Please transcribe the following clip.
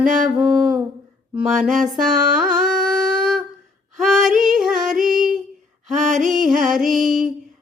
మనవో Manasa Hari Hari Hari Hari.